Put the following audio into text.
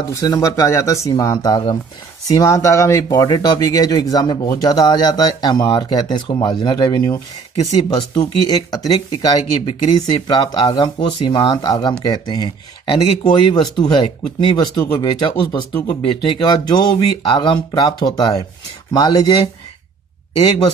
दूसरे नंबर पे आ जाता है सीमांत आगम। सीमांत आगम एक इंपॉर्टेंट टॉपिक है जो एग्जाम में बहुत ज़्यादा आ जाता है। MR कहते हैं इसको, मार्जिनल रेवेन्यू। किसी वस्तु की एक अतिरिक्त इकाई की बिक्री से प्राप्त आगम को सीमांत आगम कहते हैं। यानी कि कोई वस्तु है, कितनी वस्तु को बेचा, उस वस्तु को बेचने के बाद जो भी आगम प्राप्त होता है, मान लीजिए एक वस्तु।